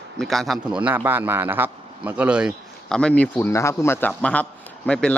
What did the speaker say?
มีการทำถนนหน้าบ้านมานะครับ มันก็เลยทำให้มีฝุ่นนะครับ ขึ้นมาจับนะครับ ไม่เป็นไร